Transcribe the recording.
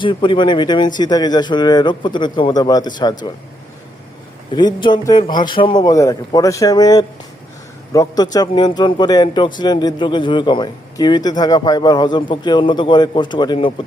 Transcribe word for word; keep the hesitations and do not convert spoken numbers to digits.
পরিমাণে vitamin C থাকে, যা শরীরের রোগ প্রতিরোধ ক্ষমতা বাড়াতে সাহায্য করে। হৃদযন্ত্রের ভারসাম্য বজায় রাখে। পটাশিয়ামের রক্তচাপ নিয়ন্ত্রণ করে, অ্যান্টিঅক্সিডেন্ট হৃদরোগের ঝুঁকি কমায়। কিউইতে থাকা ফাইবার হজম প্রক্রিয়া উন্নত করে, কোষ্ঠকাঠিন্য।